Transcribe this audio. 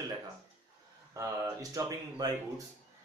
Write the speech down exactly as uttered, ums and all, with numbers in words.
লেখা, stopping by Woods.